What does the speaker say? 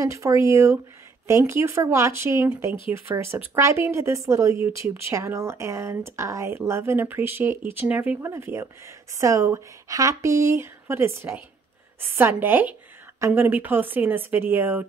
For you. Thank you for watching. Thank you for subscribing to this little YouTube channel, and I love and appreciate each and every one of you. So happy, what is today? Sunday. I'm going to be posting this video